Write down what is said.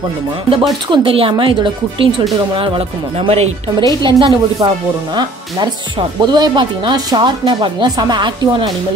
பண்ணுமா. இந்த பேர்ட்ஸ்க்கும் தெரியாம இதோட குட்டின்னு சொல்லிட்டு ரொம்ப நாள் வளர்க்குமா. நம்பர் 8ல எந்த அனிமல் பத்தி பார்க்க போறோம்னா நர்ஸ் ஷார்க். பொதுவாகவே பார்த்தீங்கன்னா ஷார்க்னா பார்த்தீங்கன்னா செம ஆக்டிவான அனிமல்.